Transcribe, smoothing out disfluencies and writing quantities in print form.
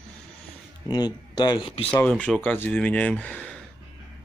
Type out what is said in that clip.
No, tak jak pisałem, przy okazji wymieniałem.